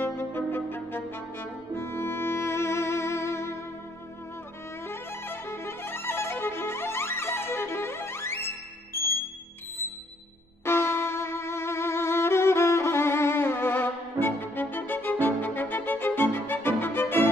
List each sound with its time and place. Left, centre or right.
0.0 s brass instrument: left
4.8 s violin: left
10.6 s music: left